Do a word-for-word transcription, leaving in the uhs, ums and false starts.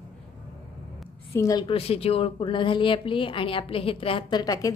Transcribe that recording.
Single क्रोशेची ओळ पूर्ण झाली आपली आणि आपले हे त्र्याहत्तर टाके.